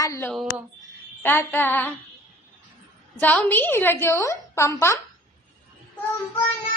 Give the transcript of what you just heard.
Hello, Tata. जाऊ मी हिला घेऊन? पम पम.